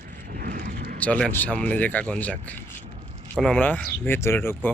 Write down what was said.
চলেন সামনে যে কাকন যাক। এখন আমরা ভেতরে ঢুকবো।